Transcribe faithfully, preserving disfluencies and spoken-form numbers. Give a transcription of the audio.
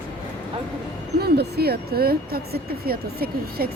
Bunun da fiyatı, taksitli fiyatı sekiz yüz seksen.